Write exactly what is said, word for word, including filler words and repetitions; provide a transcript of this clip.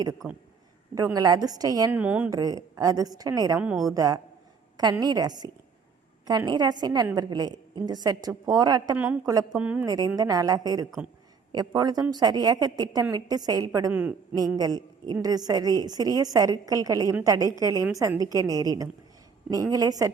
இருக்கும். இன்று உங்கள் அதிர்ஷ்ட எண் மூன்று, அதிர்ஷ்ட நிறம் ஊதா. கன்னிராசி. கன்னிராசி நண்பர்களே, இன்று சற்று போராட்டமும் குழப்பமும் நிறைந்த நாளாக இருக்கும். எப்பொழுதும் சரியாக திட்டமிட்டு செயல்படும் நீங்கள் இன்று சரி சிறிய சறுக்கல்களையும் தடைகளையும் சந்திக்க நேரிடும். நீங்களே சற்று.